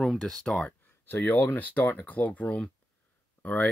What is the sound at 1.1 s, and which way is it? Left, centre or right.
Speech, left.